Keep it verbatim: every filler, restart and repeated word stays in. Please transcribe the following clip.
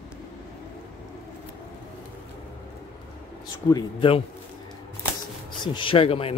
Escuridão. Não se enxerga mais nada.